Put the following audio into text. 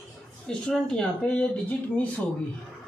Student यहाँ पे ये डिजिट मिस होगी।